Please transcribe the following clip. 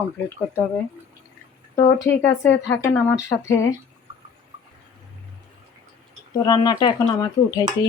Complete করতে হবে। তো ঠিক আছে, থাকেন আমার সাথে। তো রান্নাটা এখন আমাকে উঠাইতেই।